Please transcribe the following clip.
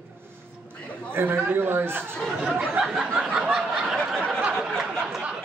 And I realized.